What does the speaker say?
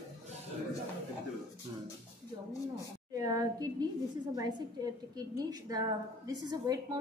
Kidney, this is a basic kidney. This is a wet mount.